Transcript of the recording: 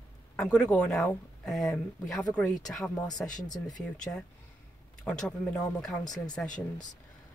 I'm going to go now. We have agreed to have more sessions in the future on top of my normal counselling sessions.